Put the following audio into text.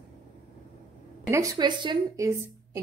The next question is